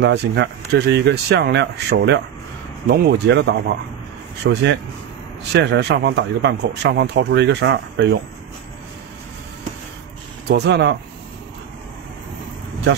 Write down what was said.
大家请看，这是一个项链、手链、龙骨结的打法。首先，线绳上方打一个半扣，上方掏出了一个绳饵备用。左侧呢，将。